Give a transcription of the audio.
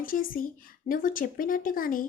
చేసి నువ్వు చెప్పినట్టుగానే.